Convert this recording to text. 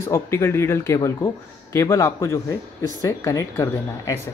इस optical digital cable को cable आपको जो है इससे कनेक्ट कर देना है ऐसे।